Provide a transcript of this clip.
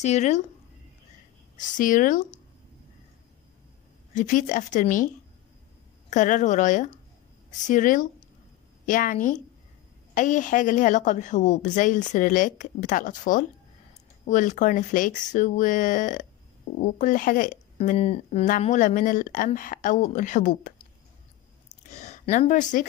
Cereal، cereal. Repeat after me، كرر ورايا. Cereal يعني أي حاجة ليها علاقة بالحبوب، زي السيريلاك بتاع الأطفال وال corn flakes وكل حاجة معمولة من القمح أو الحبوب. Number 6.